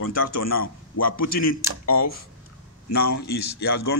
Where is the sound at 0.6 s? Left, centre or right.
Left.